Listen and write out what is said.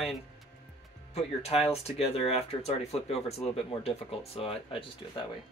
And put your tiles together after it's already flipped over, it's a little bit more difficult, so I just do it that way.